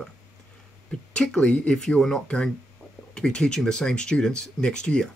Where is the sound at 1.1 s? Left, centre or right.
Centre.